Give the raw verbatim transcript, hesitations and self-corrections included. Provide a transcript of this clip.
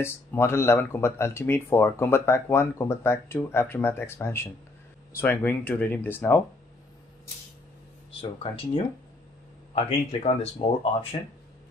Mortal eleven Kombat Ultimate for Kombat Pack one, Kombat Pack two, Aftermath expansion. So I'm going to redeem this now. So continue. Again, click on this more option.